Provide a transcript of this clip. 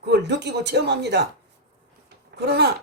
그걸 느끼고 체험합니다. 그러나